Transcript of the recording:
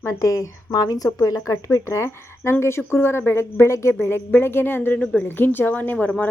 ಮತ್ತು ಮಾವಿನ ಸೊಪ್ಪು ಎಲ್ಲ ಕಟ್ಟಿಬಿಟ್ರೆ ನನಗೆ ಶುಕ್ರವಾರ ಬೆಳಗ್ಗೆನೇ ಅಂದ್ರೂ ಬೆಳಗ್ಗಿನ ಜಾವನೇ.